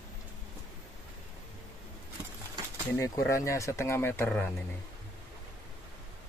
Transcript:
Ini ukurannya setengah meteran ini.